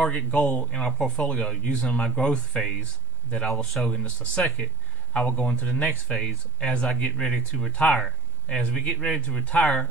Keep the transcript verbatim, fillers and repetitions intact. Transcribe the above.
Target goal in our portfolio using my growth phase that I will show in just a second. I will go into the next phase as I get ready to retire. As we get ready to retire,